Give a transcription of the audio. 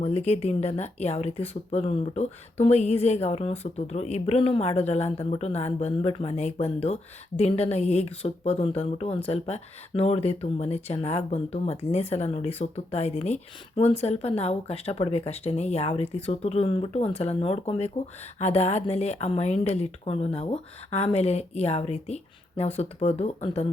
ಮಲ್ಲಿಗೆ ದಿಂಡನ್ನು ಯಾವ ರೀತಿ ಸುತ್ಬೋದು ಅಂದ್ಬಿಟ್ಟು ತುಂಬ ಈಸಿಯಾಗಿ ಅವ್ರೂ ಸುತ್ತಿದ್ರು. ಇಬ್ಬರೂ ಮಾಡೋದ್ರಲ್ಲ ಅಂತಂದ್ಬಿಟ್ಟು ನಾನು ಬಂದ್ಬಿಟ್ಟು ಮನೆಗೆ ಬಂದು ದಿಂಡನ್ನು ಹೇಗೆ ಸುತ್ಬೋದು ಅಂತಂದ್ಬಿಟ್ಟು ಒಂದು ಸ್ವಲ್ಪ ನೋಡಿದೆ, ತುಂಬಾ ಚೆನ್ನಾಗಿ ಬಂತು. ಮೊದಲನೇ ಸಲ ನೋಡಿ ಸುತ್ತುತ್ತಾ ಇದ್ದೀನಿ. ಒಂದು ಸ್ವಲ್ಪ ನಾವು ಕಷ್ಟಪಡಬೇಕಷ್ಟೇ, ಯಾವ ರೀತಿ ಸುತ್ತಿದ್ರು ಅಂದ್ಬಿಟ್ಟು ಒಂದು ಸಲ ನೋಡ್ಕೊಬೇಕು. ಅದಾದಮೇಲೆ ಆ ಮೈಂಡಲ್ಲಿ ಇಟ್ಕೊಂಡು ನಾವು ಆಮೇಲೆ ಯಾವ ರೀತಿ ನಾವು ಸುತ್ಬೋದು ಅಂತಂದ್ಬಿಟ್ಟು.